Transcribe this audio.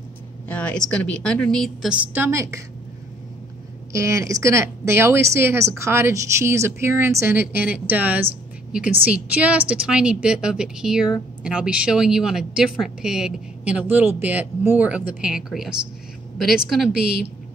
It's going to be underneath the stomach, and it's going to, they always say it has a cottage cheese appearance, and it does. You can see just a tiny bit of it here, and I'll be showing you on a different pig in a little bit more of the pancreas. But it's going to be